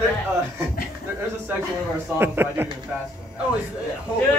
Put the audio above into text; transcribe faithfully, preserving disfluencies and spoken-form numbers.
Uh, there's a section of one of our songs where I do even faster than that. Oh, is uh, hopefully.